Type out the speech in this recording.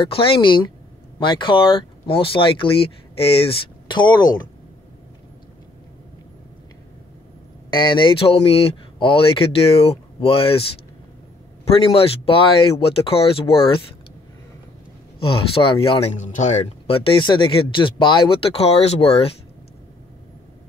Claiming my car most likely is totaled. And they told me all they could do was pretty much buy what the car is worth. Oh, sorry, I'm yawning. I'm tired. But they said they could just buy what the car is worth.